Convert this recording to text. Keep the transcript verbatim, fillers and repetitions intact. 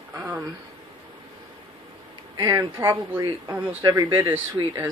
Um, and probably almost every bit as sweet as